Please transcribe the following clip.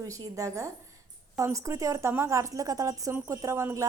ವಿಷಯ ಇದ್ದಾಗ. ಸಂಸ್ಕೃತಿ ಅವ್ರ ತಮ್ಮಗೆ ಆಡ್ಸ್ಲಿಕತ್ತಾಳ. ಸುಮ್ ಕೂತ್ರ ಒಂದು ಗ್ಲಾಸ್.